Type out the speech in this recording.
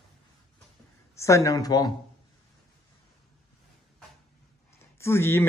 三张床，自己。